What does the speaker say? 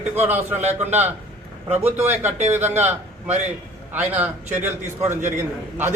పెట్టుకోవడం అవసరం లేకుండా ప్రభుత్వమే కట్టే విధంగా మరి ఆయన చర్యలు తీసుకోవడం జరిగింది. అది.